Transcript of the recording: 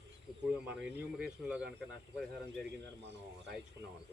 ఇప్పుడు మనం ఎన్యూమరేషన్లో కనుక నష్టపరిహారం జరిగిందని మనం రాయించుకున్నాం అనుకో.